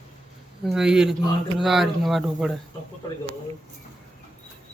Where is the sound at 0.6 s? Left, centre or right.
Centre.